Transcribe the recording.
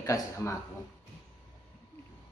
Kasih sama aku.